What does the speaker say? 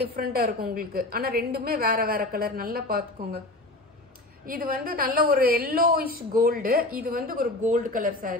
டிஃப்ரெண்டா இருக்கும் உங்களுக்கு. ஆனா ரெண்டுமே வேற வேற கலர், நல்லா பாத்துக்கோங்க. இது வந்து நல்ல ஒரு எல்லோயிஷ் கோல்டு, இது வந்து ஒரு gold colour saree.